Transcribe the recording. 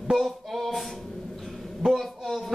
Both off. Both off.